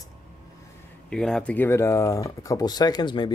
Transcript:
You're gonna have to give it a couple seconds, maybe.